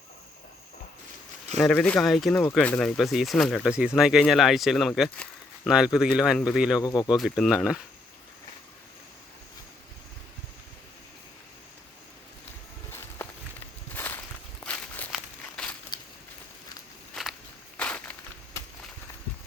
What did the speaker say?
നിരവധി കായ്ക്കുന്ന കൊക്കോ ഉണ്ടെന്നാണ്. ഇപ്പോൾ സീസണല്ല കേട്ടോ. സീസണായി കഴിഞ്ഞാൽ ആഴ്ചയിൽ നമുക്ക് 40 കിലോ 50 കിലോ ഒക്കെ കൊക്കോ കിട്ടുന്നതാണ്.